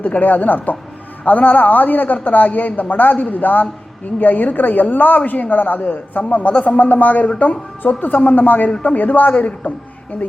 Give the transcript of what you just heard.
கிடையாதுன்னு அர்த்தம். அதனால் ஆதீனகர்த்தராகிய இந்த மடாதிபதி தான் இங்கே இருக்கிற எல்லா விஷயங்களும், அது மத சம்பந்தமாக இருக்கட்டும், சொத்து சம்பந்தமாக இருக்கட்டும், எதுவாக இருக்கட்டும், இந்த